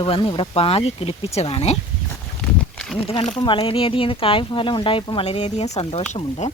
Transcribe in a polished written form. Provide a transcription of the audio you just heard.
വന്ന് ഇവിടെ പാകി കിളിപ്പിച്ചതാണേ. ഇത് കണ്ടപ്പം വളരെയധികം, ഇത് കായ്ഫലം ഉണ്ടായപ്പം വളരെയധികം സന്തോഷമുണ്ട്.